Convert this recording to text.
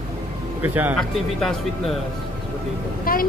Pekerjaan. Aktivitas fitness seperti itu.